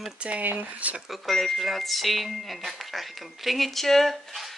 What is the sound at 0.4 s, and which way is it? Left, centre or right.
Speech, right.